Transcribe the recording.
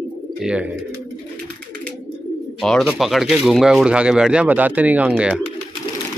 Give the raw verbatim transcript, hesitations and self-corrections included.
ये है। और तो पकड़ के गूंगा उड़ खा के बैठ जाए, बताते नहीं कहाँ गया।